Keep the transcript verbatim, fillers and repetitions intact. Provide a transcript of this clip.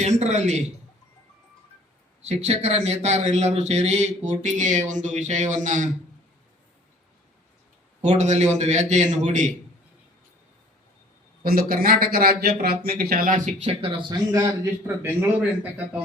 ಎಂಟರಲ್ಲಿ ಶಿಕ್ಷಕರ ನೇತಾರರೆಲ್ಲರೂ ಸೇರಿ ಕೋರ್ಟಿಗೆ ಒಂದು ವಿಷಯವನ್ನ, ಕೋರ್ಟದಲ್ಲಿ ಒಂದು ವ್ಯಾಜ್ಯವನ್ನು ಹೂಡಿ, ಒಂದು ಕರ್ನಾಟಕ ರಾಜ್ಯ ಪ್ರಾಥಮಿಕ ಶಾಲಾ ಶಿಕ್ಷಕರ ಸಂಘ ರಿಜಿಸ್ಟರ್ ಬೆಂಗಳೂರು ಎಂತಕ್ಕಂಥ.